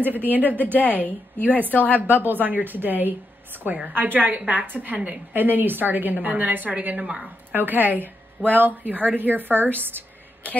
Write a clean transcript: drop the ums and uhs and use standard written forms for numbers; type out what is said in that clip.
If at the end of the day, you still have bubbles on your today square. I drag it back to pending. And then you start again tomorrow. And then I start again tomorrow. Okay. Well, you heard it here first.